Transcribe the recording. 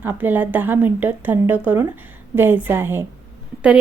आपल्याला 10 मिनटं थंड करून घ्यायचं आहे. तर.